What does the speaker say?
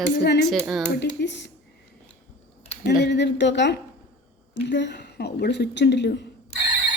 Switch, ആ. What is this? എന്തായാലും ഇത് എടുത്ത് നോക്കാം. ഇത് ഇവിടെ സ്വിച്ച് ഉണ്ടല്ലോ.